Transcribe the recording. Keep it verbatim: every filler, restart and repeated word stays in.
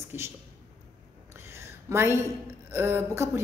Kiston. Mas uh, bu ka pudi.